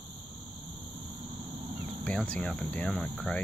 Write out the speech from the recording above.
It's bouncing up and down like crazy.